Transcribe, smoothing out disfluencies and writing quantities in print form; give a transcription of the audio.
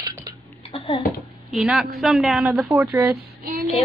He knocked some down of the fortress.